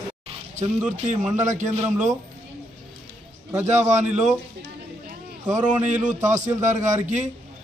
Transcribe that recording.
చందుర్తి మండల కేంద్రంలో ప్రజావాణిలో గౌరవనీయులు తహసీల్దార్ గారికి